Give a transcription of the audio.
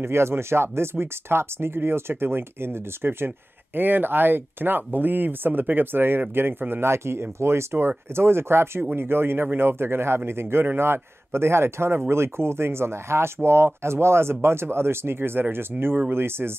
If you guys want to shop this week's top sneaker deals, check the link in the description. And I cannot believe some of the pickups that I ended up getting from the Nike employee store. It's always a crapshoot when you go. You never know if they're going to have anything good or not. But they had a ton of really cool things on the hash wall, as well as a bunch of other sneakers that are just newer releases.